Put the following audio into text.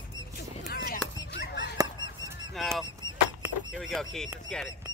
No. Here we go, Keith. Let's get it.